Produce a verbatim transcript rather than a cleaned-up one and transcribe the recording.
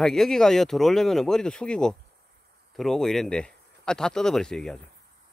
여기가 여 들어오려면은 머리도 숙이고 들어오고 이랬는데, 아, 다 뜯어버렸어요, 여기 아주.